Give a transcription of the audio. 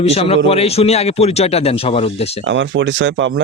বিষয়ে আমরা পরেই শুনি, আগে পরিচয়টা দেন সবার উদ্দেশ্যে। আমার পরিচয় পাবনা।